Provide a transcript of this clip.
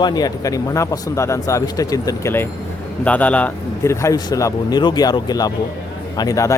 या ठिकाणी मनापासून दादांचं अभिष्ट चिंतन केलं आहे. दादाला दीर्घायुष्य लाभो, निरोगी आरोग्य लाभो आणि दादा.